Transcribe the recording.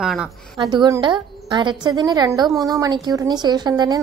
കാണാം. അതുകൊണ്ട് അരച്ചതിന് 2-3 മണിക്കൂറിന് ശേഷം തന്നെ